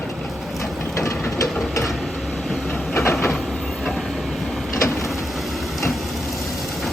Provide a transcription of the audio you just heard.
(no speech)